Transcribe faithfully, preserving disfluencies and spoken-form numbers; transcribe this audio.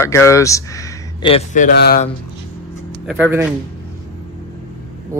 It goes. If it, um, if everything